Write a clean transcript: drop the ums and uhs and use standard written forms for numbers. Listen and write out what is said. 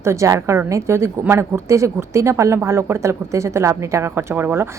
তো যার কারণে যদি মানে ঘুরতে এসে ঘুরতেই না পারলাম ভালো করে, তাহলে ঘুরতে এসে তো লাভ নেই টাকা খরচা করে বলো।